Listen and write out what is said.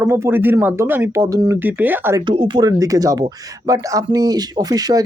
কর্মপরিধির মাধ্যমে আমি পদোন্নতি পেয়ে আর একটু উপরের দিকে যাব। বাট আপনি অফিস সহায়ক।